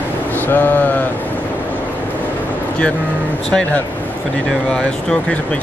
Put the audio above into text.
Så giver den 3,5, fordi jeg synes, det var okay til prisen.